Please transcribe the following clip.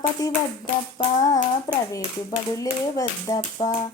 పతి వద్దప్ప, ప్రైవేటు బడులే వద్దప్ప.